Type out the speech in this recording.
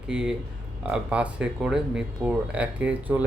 কি বাসে করে মিরপুর ১-এ চলে।